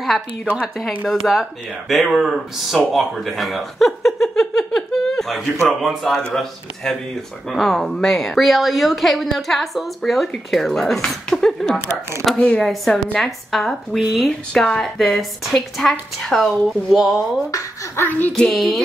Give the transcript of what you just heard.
Happy you don't have to hang those up? Yeah, they were so awkward to hang up. Like, you put up one side, the rest of it's heavy. It's like, Oh man. Briella, are you okay with no tassels? Briella could care less. Okay, you guys, so next up, we got this tic-tac-toe wall game.